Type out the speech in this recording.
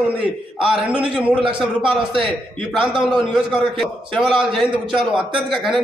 ఉంది. ఆ 2 నుంచి 3 లక్షల రూపాయలు వస్తే ఈ ప్రాంతంలో నియోజకవర్గ సేవాలాల్ జయంతి ఉత్సవాలు అత్యధిక ఘన.